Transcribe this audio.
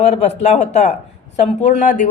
बसला होता. संपूर्ण.